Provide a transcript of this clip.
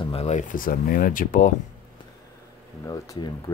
And my life is unmanageable. Humility and